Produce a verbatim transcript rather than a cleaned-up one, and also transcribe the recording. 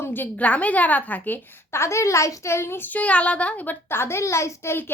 যে গ্রামে যারা থাকে তাদের লাইফস্টাইল নিশ্চয়ই আলাদা। এবার তাদের লাইফস্টাইল।